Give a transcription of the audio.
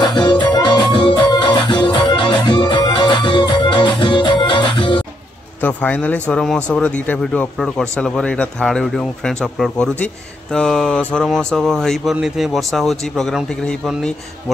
ତ ଫାଇନାଲି ସ୍ୱର ମହୋତ୍ସବର ଦୁଇଟା ଭିଡ଼ିଓ ଅପଲୋଡ଼ କରିସାରିଲା ପରେ ଏଇଟା ଥାର୍ଡ଼ ଭିଡ଼ିଓ ମୁଁ ଫ୍ରେଣ୍ଡସ୍ ଅପଲୋଡ଼ କରୁଛି। ତ ସ୍ୱର ମହୋତ୍ସବ ହେଇପାରୁନି, ଏଥିପାଇଁ ବର୍ଷା ହେଉଛି, ପ୍ରୋଗ୍ରାମ୍ ଠିକ୍ରେ ହେଇପାରୁନି।